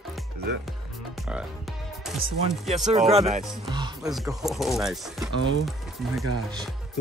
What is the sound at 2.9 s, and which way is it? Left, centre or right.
Speech, centre.